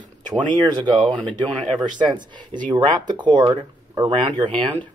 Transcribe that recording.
20 years ago, and I've been doing it ever since, is you wrap the cord around your hand.